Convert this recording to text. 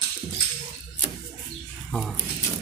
Oh.